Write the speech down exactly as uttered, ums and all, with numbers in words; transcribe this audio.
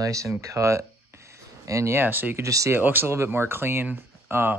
Nice and cut. And yeah, so you could just see it looks a little bit more clean. Um,